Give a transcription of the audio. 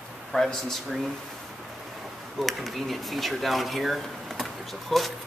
Privacy screen. Little convenient feature down here. There's a hook.